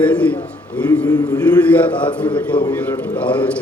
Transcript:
అనేది విడివిడిగా తాత్వికతతో కూడినటువంటి ఆలోచన.